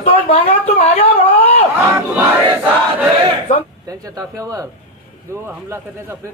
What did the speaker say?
संतोष बांगर, तुम आगे बढ़ो, हम तुम्हारे साथ हैं. त्यांच्या ताफ्यावर जो हमला करण्याचा प्रयत्न.